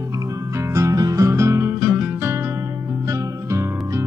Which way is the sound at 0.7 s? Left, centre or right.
Right.